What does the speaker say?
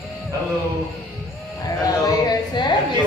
Hello'. আৰু আলহী হৈছে।